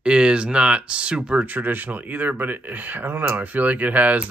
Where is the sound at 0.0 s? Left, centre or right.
Right.